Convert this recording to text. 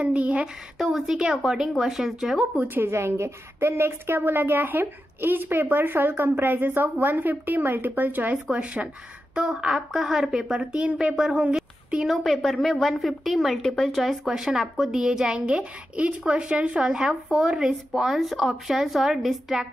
दी है तो उसी के अकॉर्डिंग क्वेश्चंस जो है वो पूछे जाएंगे। Then next क्या बोला गया है, each paper shall comprises of 150 multiple choice question. तो आपका हर पेपर 3 पेपर होंगे, तीनों पेपर में 150 multiple choice question आपको दिए जाएंगे। Each question shall have 4 response options और डिस्ट्रैक्ट।